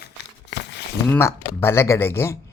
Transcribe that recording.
ನಿಮ್ಮ ಬಲಗಡೆಗೆ.